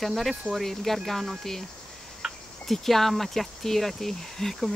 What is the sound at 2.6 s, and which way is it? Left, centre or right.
Speech, centre.